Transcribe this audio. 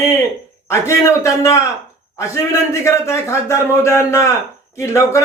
आणखीन त्यांना अशी विनंती करत आहे खासदार महोदयांना की लवकर.